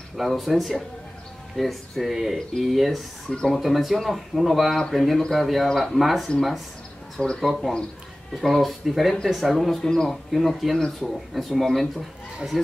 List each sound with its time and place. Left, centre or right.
0.2 s speech: centre
2.3 s speech: centre
3.3 s speech: centre
3.6 s speech: centre
7.3 s speech: centre
9.8 s speech: centre